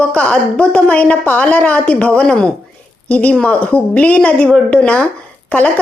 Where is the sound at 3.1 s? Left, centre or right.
Left.